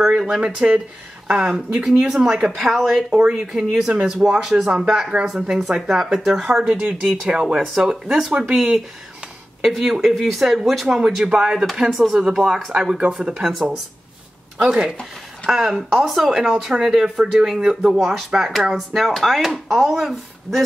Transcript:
Very limited. You can use them like a palette, or you can use them as washes on backgrounds and things like that, but they're hard to do detail with. So this would be, if you said which one would you buy, the pencils or the blocks, I would go for the pencils. Okay. Also an alternative for doing the wash backgrounds. Now, all of this